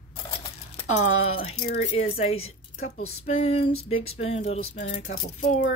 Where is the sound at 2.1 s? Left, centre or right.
Left.